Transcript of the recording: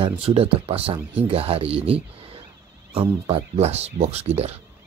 Dan sudah terpasang hingga hari ini 14 box girder.